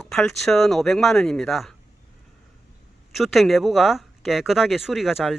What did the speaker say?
8,500만원입니다. 주택 내부가 깨끗하게 수리가 잘